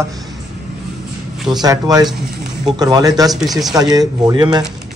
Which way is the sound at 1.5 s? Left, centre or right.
Centre.